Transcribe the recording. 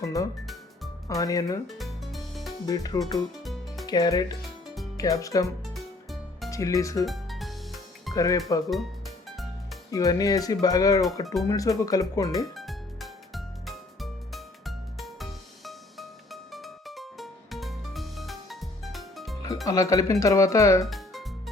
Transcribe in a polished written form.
ఉందాం. Onion, beetroot, carrot, capsicum, chillies, కరివేపాకు ఇవన్నీ వేసి బాగా ఒక 2 మినిట్స్ వరకు కలుపుకోండి. అలా కలిపిన తర్వాత.